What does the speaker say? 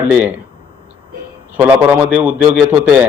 सोलापुरामध्ये उद्योग येत होते.